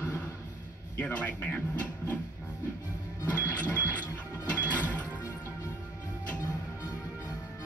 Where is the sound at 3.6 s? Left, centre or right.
Centre.